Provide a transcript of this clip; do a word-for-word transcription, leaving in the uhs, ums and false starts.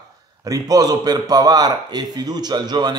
Riposo per Pavard e fiducia al giovane.